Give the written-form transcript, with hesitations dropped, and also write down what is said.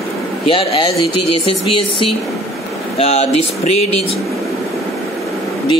Here, as it is SSBSC, the spread is the